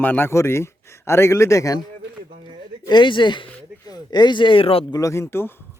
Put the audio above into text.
মানা করি। আর এগুলি দেখেন, এই যে এই রথগুলো কিন্তু।